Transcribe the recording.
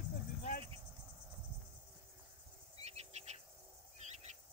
Побежать.